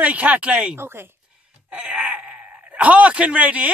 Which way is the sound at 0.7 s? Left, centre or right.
Right.